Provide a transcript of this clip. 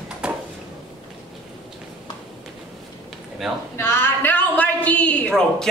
Hey, Mel? Not now, Mikey! Bro, get